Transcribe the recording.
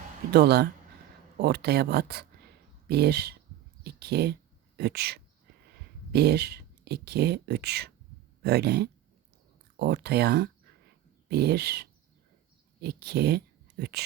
Bir dola, ortaya bat. 1 2 3 1 2 3 böyle ortaya 1 2 3.